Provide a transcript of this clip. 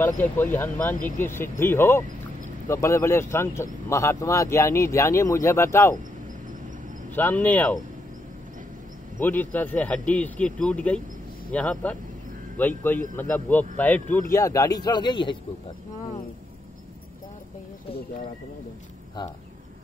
बढ़ के कोई हनुमान जी की सिद्धि हो तो बड़े बड़े संत महात्मा ज्ञानी ध्यानी मुझे बताओ, सामने आओ। बुरी तरह से हड्डी इसकी टूट गई यहाँ पर, वही कोई मतलब वो पैर टूट गया, गाड़ी चढ़ गई है इसके ऊपर। हाँ।